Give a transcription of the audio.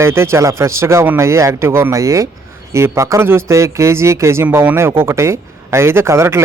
అయితే చాలా ఫ్రెష్గా ఉన్నాయి, యాక్టివ్గా ఉన్నాయి. ఈ పక్కన చూస్తే కేజీ కేజీ బాగున్నాయి ఒక్కొక్కటి. అయితే కదలట్లేదు.